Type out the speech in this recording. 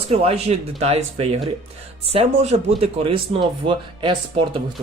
Розкриваючи деталі своєї гри. Це може бути корисно в е-спортових.